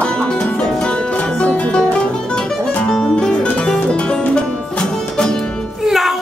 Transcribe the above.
No!